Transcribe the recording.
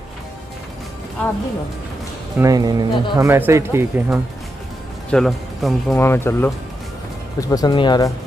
आप भी लो। नहीं नहीं नहीं, नहीं, हम ऐसे ही ठीक है हम। चलो तुम पुमा में चल लो, कुछ पसंद नहीं आ रहा।